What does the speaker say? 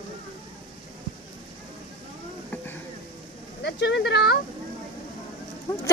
लच्छू इधर आओ।